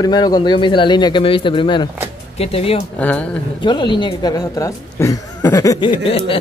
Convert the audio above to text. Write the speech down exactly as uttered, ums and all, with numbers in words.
Primero cuando yo me hice la línea, ¿qué me viste primero? ¿Qué te vio? Ajá. Yo la línea que cargas atrás.